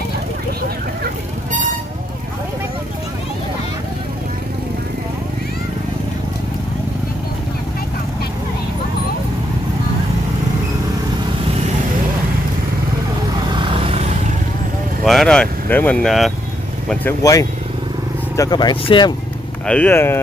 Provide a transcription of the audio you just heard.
Quá rồi, để mình sẽ quay cho các bạn xem ở.